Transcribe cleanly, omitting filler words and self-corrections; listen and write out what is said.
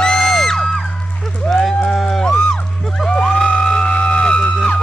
Baik, Bu.